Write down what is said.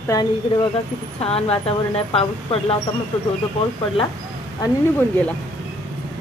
आणि इकडे बघा किती छान वातावरण आहे. पाऊस पडला होता, मस्त धोधो पाऊस पडला आणि निघून गेला.